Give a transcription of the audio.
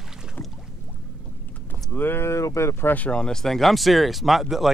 Little bit of pressure on this thing. I'm serious.